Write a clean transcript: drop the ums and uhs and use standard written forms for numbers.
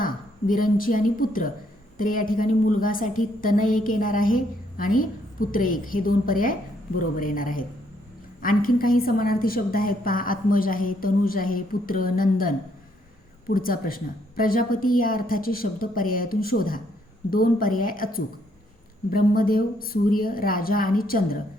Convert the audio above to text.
विरंची आणि पुत्र. तर या ठिकाणी मुलगासाठी तनय एक येणार आहे आणि पुत्र एक, हे दोन पर्याय बरोबर येणार आहेत. आणखीन काही समानार्थी शब्द आहेत पहा, आत्मज आहे, तनुज आहे, पुत्र, नंदन. पुढचा प्रश्न, प्रजापती या अर्थाचे शब्द पर्यायातून शोधा. दोन पर्याय अचूक. ब्रह्मदेव, सूर्य, राजा आणि चंद्र.